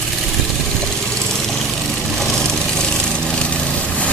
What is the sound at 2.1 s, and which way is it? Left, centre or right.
Vehicle, centre.